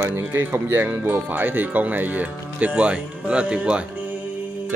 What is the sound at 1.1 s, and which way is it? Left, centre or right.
Speech, right.